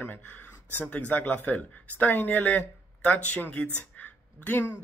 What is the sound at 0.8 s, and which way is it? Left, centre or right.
Speech, left.